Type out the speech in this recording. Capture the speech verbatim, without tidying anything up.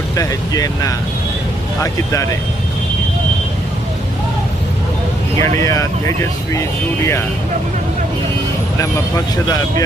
ದೊಡ್ಡ ಹೆಜ್ಜೆಯನ್ನು ಹಾಕಿದ್ದಾರೆ. ಗೆಳೆಯ ತೇಜಸ್ವಿ ಸೂರ್ಯ ನಮ್ಮ ಪಕ್ಷದ ಅಭ್ಯರ್ಥಿ.